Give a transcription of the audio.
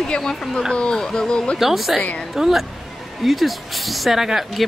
Get one from the little liquor Don't say, stand. Don't let. You just said I got get.